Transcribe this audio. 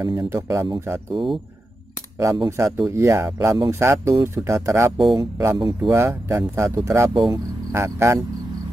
Menyentuh pelampung satu, pelampung satu iya, pelampung satu sudah terapung, pelampung dua dan satu terapung akan.